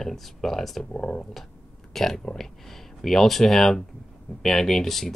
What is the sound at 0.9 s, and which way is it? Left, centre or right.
Speech, left.